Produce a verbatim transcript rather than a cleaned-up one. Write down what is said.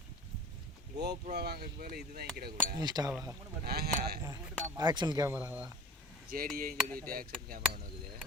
GoPro வாங்குறதுக்கு பதிலா இது வாங்கிக்கிட கூட. இன்ஸ்டாவா? ஆஹா. ஆக்ஷன் கேமராவா? ஜேடிஐன்னு சொல்லிட்டு ஆக்ஷன் கேமரா ஒன்று இருக்குது.